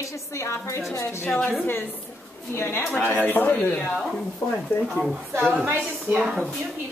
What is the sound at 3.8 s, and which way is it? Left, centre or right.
Speech, centre.